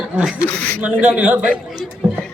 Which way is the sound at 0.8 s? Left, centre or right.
Centre.